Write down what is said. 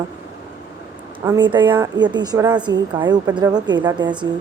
आम्ही तया यतीश्वरासी काय उपद्रव केला त्यासी.